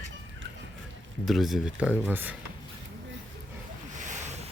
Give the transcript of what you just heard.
Друзі, вітаю вас.